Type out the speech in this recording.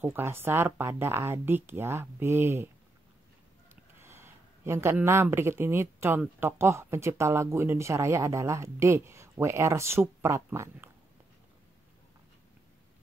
Kasar pada adik ya, B. Yang keenam, berikut ini contoh tokoh pencipta lagu Indonesia Raya adalah D. W.R. Supratman.